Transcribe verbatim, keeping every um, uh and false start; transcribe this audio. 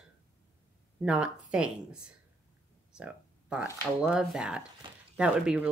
not things. So, but I love that. That would be really